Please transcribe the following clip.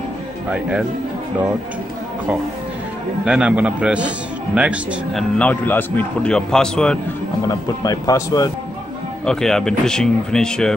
Il.com. Then I'm gonna press next, and now it will ask me to put your password. I'm gonna put my password. Okay, I've been finish.